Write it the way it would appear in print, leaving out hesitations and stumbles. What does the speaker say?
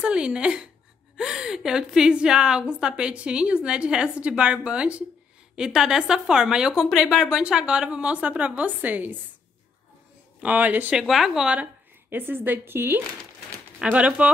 Ali, né? Eu fiz já alguns tapetinhos, né, de resto de barbante. E tá dessa forma. Aí eu comprei barbante agora, vou mostrar pra vocês. Olha, chegou agora esses daqui. Agora eu vou